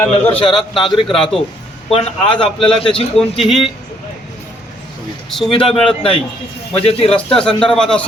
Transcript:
नगर शहरात नागरिक राहतो, पण आज आपल्याला त्याची कोणतीही सुविधा मिळत नाही. म्हणजे ती रस्त्यासंदर्भात असो.